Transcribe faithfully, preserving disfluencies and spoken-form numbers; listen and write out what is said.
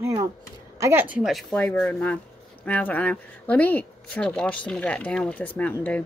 Hang on. I got too much flavor in my mouth right now. Let me try to wash some of that down with this Mountain Dew.